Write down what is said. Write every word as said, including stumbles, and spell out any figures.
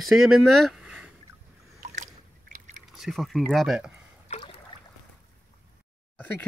See him in there? See if I can grab it. I think